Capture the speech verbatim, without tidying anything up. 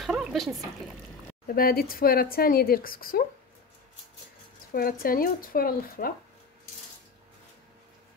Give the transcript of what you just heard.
الأخرى باش نسقيه. دابا هذه التفويره الثانية ديال الكسكسو، التفويره الثانية والتفويره الأخرى.